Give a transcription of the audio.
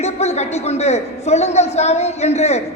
இடுப்பில் கட்டிக்கொண்டு சொல்லுங்கள் சுவாமி என்று.